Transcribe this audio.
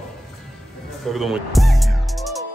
Как думаете?